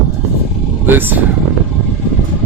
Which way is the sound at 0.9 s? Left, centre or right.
Right.